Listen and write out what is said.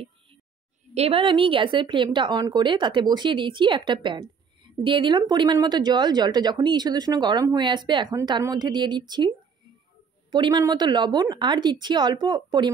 এবার আমি গ্যাসের ফ্লেমটা অন করে তাতে বসিয়ে দিয়েছি একটা প্যান। দিয়ে দিলাম পরিমাণ মতো জল। জলটা যখনই ঈষদুষ্ণ গরম হয়ে আসবে এখন তার মধ্যে দিয়ে দিচ্ছি পরিমাণ মতো লবণ আর দিচ্ছি অল্প পরিমাণ।